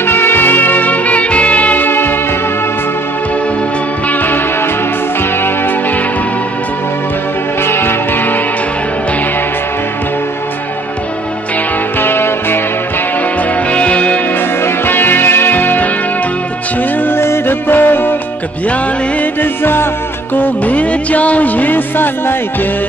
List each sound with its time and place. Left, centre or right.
0.0 s music: left
1.9 s music: left
4.1 s music: left
7.6 s music: left
12.0 s music: left
13.7 s music: left
14.9 s music: left
17.0 s music: left
19.4 s music: left
20.3 s music: left